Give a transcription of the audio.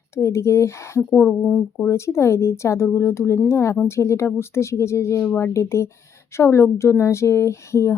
তো এদিকে করেছি, তাই এদিকে চাদরগুলো তুলে নিল। আর এখন ছেলেটা বুঝতে শিখেছে যে বার্থডেতে সব লোকজন আসে, ইয়ে।